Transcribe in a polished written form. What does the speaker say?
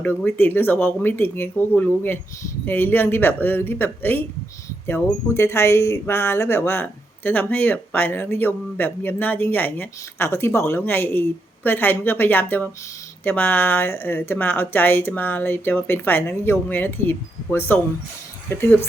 โดยกูไม่ติดเรื่องสวกูไม่ติดไงกูรู้ไงในเรื่องที่แบบที่แบบเอ้ย เดี๋ยวภูมิใจไทยมาแล้วแบบว่าจะทำให้แบบฝ่ายอนุรักษ์นิยมแบบมีอำนาจยิ่งใหญ่เงี้ยอ่ะก็ที่บอกแล้วไงไอ้เพื่อไทยมันก็พยายามจะมาเอาใจจะมาอะไรจะมาเป็นฝ่ายอนุรักษ์นิยมไงนะถีบหัวส่งกระทืบ